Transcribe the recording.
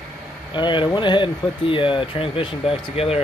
Alright, I went ahead and put the transmission back together.